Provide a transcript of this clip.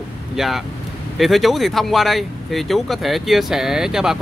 Dạ. Thì thưa chú, thì thông qua đây thì chú có thể chia sẻ cho bà con.